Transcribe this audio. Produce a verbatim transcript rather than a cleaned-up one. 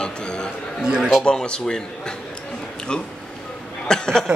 Uh, The election. Obama's win. Who?